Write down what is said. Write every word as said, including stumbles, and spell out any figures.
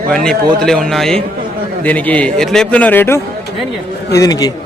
ఇవన్నీ పోతులే ఉన్నాయి. దీనికి ఎట్లా చెప్తున్నారు రేటు దీనికి?